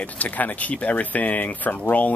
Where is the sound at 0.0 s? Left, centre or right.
Left.